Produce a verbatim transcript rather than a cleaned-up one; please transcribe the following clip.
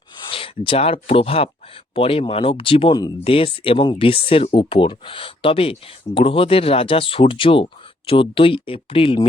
যার প্রভাব পড়ে মানব জীবন, দেশ এবং বিশ্বের উপর। তবে গ্রহদের রাজা সূর্য চোদ্দোই এপ্রিল।